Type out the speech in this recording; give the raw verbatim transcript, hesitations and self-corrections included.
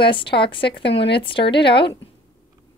Less toxic than when it started out.